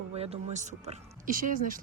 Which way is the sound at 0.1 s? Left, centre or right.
Centre.